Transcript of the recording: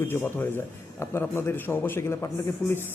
বীর্যপাত হয়ে যায়। আপনারা আপনাদের সহবাসে গেলে পার্টনারকে পুলিশ।